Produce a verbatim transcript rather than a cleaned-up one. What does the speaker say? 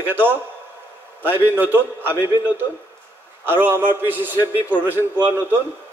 তেখেতৰ তাই বি নতুন, আমি বি নতুন, আৰু আমাৰ P C C F B permission পোৱা নতুন।